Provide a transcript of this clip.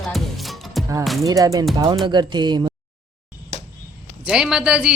હા, મીરાબેન ભાવનગરથી. જય માતાજી.